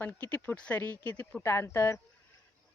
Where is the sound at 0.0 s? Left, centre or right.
Left.